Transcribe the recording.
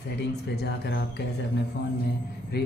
Settings पे जाकर आप कैसे अपने फ़ोन में।